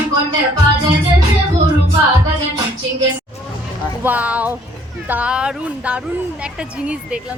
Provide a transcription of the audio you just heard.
Wow, দারুণ দারুণ একটা জিনিস দেখলাম।